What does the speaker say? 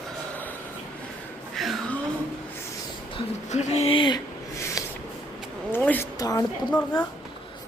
തണുപ്പണേ, തണുപ്പെന്ന് പറഞ്ഞാ.